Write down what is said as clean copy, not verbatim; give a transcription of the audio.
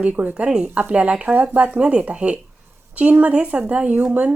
कुलकर्णी आपल्याला ठळक बातम्या देत आहे. चीनमध्ये सध्या ह्युमन.